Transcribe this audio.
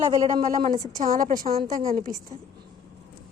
అలా వెళ్ళడం వల్ల మనసుకు చాలా ప్రశాంతంగా అనిపిస్తుంది.